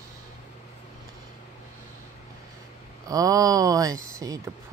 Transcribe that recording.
Oh, I see the